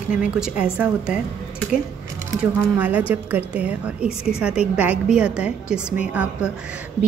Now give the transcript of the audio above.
देखने में कुछ ऐसा होता है, ठीक है, जो हम माला जप करते हैं। और इसके साथ एक बैग भी आता है जिसमें आप।